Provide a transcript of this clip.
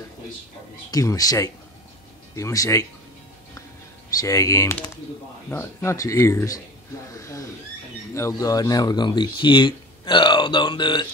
Give him a shake. Give him a shake. Shake him. Not your ears. Oh God, now we're going to be cute. Oh, don't do it.